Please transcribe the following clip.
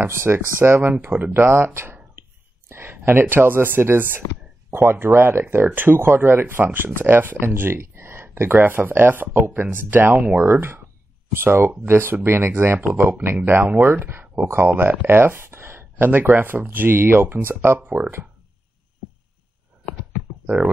6, 7, put a dot. And it tells us it is quadratic. There are two quadratic functions, f and g. The graph of f opens downward. So this would be an example of opening downward. We'll call that f. And the graph of g opens upward. There.